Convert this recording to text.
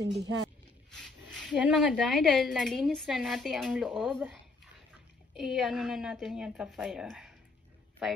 Sindihan. Yan mga day, dahil nalinis na natin ang loob, i-ano na natin yan pa fire.